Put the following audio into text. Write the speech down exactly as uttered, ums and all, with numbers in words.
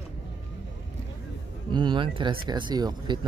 Umuman kraskasi yo'q.